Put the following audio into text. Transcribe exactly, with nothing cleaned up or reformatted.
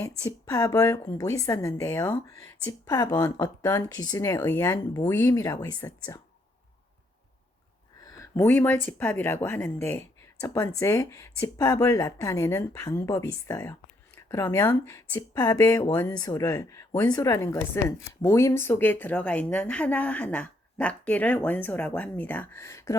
집합을 공부했었는데요. 집합은 어떤 기준에 의한 모임이라고 했었죠. 모임을 집합이라고 하는데 첫 번째, 집합을 나타내는 방법이 있어요. 그러면 집합의 원소를, 원소라는 것은 모임 속에 들어가 있는 하나하나 낱개를 원소라고 합니다. 그럼